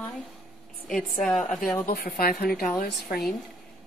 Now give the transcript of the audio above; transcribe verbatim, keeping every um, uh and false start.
It's uh, available for five hundred dollars framed.